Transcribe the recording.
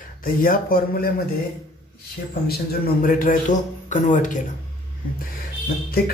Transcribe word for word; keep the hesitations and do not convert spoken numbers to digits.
तर या फॉर्म्युल्यामध्ये हे फंक्शन जो न्युमरेटर आहे तो कन्वर्ट केला, मग ते.